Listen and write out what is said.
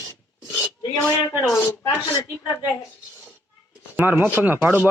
મારે મફતમાં ભાડું.